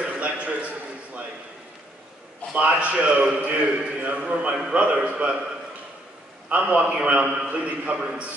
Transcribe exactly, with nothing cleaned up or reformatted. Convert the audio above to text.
Electrics and these like macho dudes, you know, who are my brothers, but I'm walking around completely covered in.